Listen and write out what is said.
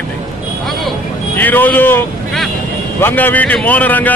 ఈరోజు వంగవీటి మోహనరంగ.